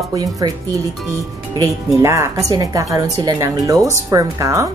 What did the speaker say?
Po yung fertility rate nila kasi nagkakaroon sila ng low sperm count.